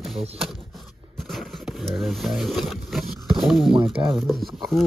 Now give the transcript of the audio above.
There it is, guys. Oh my god, this is cool.